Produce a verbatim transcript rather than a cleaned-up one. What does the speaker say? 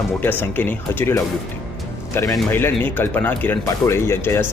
मोठ्या संख्येने हजेरी लावली होती. दरम्यान महिलांनी कल्पना किरण पाटोळे यांच्या या.